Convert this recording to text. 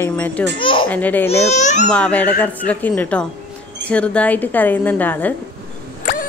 ക്ലൈമറ്റും അതിന്റെ ഇടയിൽ വാവയുടെ കരച്ചിലൊക്കെ ഉണ്ട് കേട്ടോ. ചെറുതായിട്ട് കരയുന്നുണ്ട് ആള്.